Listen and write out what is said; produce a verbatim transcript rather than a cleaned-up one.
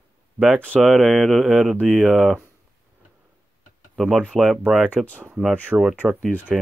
Backside, I added, added the uh, the mud flap brackets. I'm not sure what truck these came.